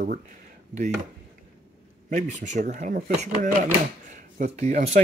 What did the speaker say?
Sherbet. The maybe some sugar. I don't know if I put sugar in it or not now. But I'm saying.